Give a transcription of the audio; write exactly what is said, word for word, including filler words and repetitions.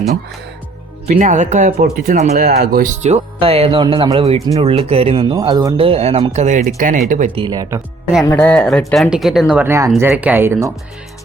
പിന്നെ അതൊക്കെ പൊട്ടിച്ച് നമ്മൾ ആഘോഷിച്ചു. ആയതുകൊണ്ട് നമ്മൾ വീട്ടിന്റെ ഉള്ളിൽ കയറി നിന്നു. അതുകൊണ്ട് നമുക്കത് എടുക്കാനായിട്ട് പറ്റിയില്ല കേട്ടോ. ഞങ്ങളുടെ റിട്ടേൺ ടിക്കറ്റ് എന്ന് പറഞ്ഞാൽ അഞ്ചരയ്ക്കായിരുന്നു.